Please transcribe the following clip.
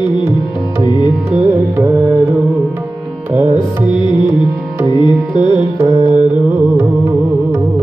प्रीत करो, ऐसी प्रीत करो।